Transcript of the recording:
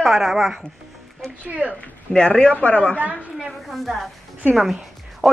Para abajo. It's true. De arriba para abajo. Down, she never comes up. Sí, mami.